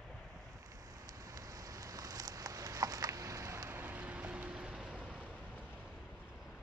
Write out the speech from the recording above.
(no speech)